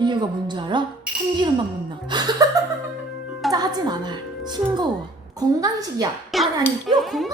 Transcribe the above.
이유가 뭔지 알아? 참기름 맛 나. 짜진 않아요. 싱거워. 건강식이야. 아니, 이거 건강.